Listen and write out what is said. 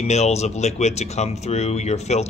Mils of liquid to come through your filter.